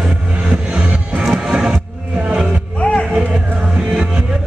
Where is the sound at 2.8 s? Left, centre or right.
Left.